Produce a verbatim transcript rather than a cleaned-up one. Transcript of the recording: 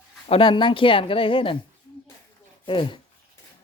เอานั่นนั่งแค่นก็ได้เฮ้ยนั่น เออ